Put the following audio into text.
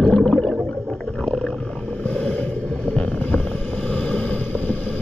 (no speech)